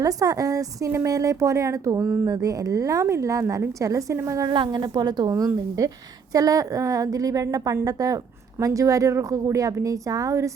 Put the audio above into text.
സിനിമയിലെ പോലെയാണ് തോന്നുന്നത്. എല്ലാമില്ല, എന്നാലും ചില സിനിമകളിൽ അങ്ങനെ പോലെ തോന്നുന്നുണ്ട്. ചില ദിലീപേട്ടന്റെ പണ്ടത്തെ മഞ്ജു വാര്യറൊക്കെ കൂടി അഭിനയിച്ച ആ ഒരു.